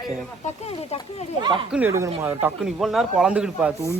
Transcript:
டக்குன்னு எடுக்கணுமா? டக்குன்னு இவ்வளவு நேரம் பொழந்துக்கிட்டு தூங்கி.